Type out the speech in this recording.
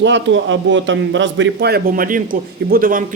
Плату або там Raspberry Pi, або малінку, і буде вам.